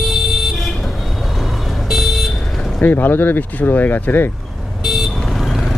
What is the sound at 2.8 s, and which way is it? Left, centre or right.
Speech, left.